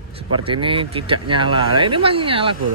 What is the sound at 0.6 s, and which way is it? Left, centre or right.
Speech, centre.